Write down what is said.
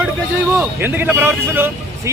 ఎందుకు ఇట్లా ప్రవర్తిస్తున్నారు?